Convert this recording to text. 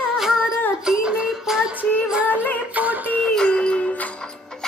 हार तिनै पचिवले पोटी.